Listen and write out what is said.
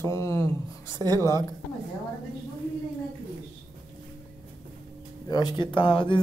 Um, sei lá, cara. Mas é hora deles dormirem, né, Cris? Eu acho que tá na hora deles.